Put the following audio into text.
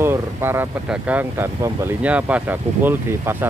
Para pedagang dan pembelinya pada kumpul di pasar.